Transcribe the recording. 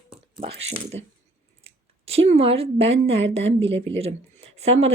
Bak şimdi. Kim var ben nereden bilebilirim? Sen bana